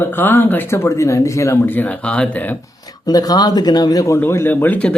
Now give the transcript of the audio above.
காகம் கஷ்டப்படுத்தி நான் என்ன செய்யலாம் முடிச்சேன், காகத்தை அந்த காகத்துக்கு நான் இதை கொண்டு போய் இல்லை வெளிச்சத்தை.